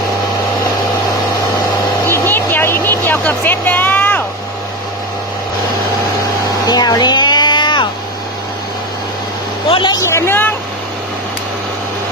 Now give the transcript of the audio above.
อีกนิดเดียว อีกนิดเดียวเกือบเสร็จแล้ว แล้วแล้ว โอ้ เหลืออีกอันนึง